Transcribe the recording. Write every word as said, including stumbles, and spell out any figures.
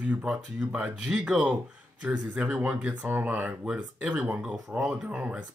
Brought to you by G Go Jerseys. Everyone gets online. Where does everyone go for all of their online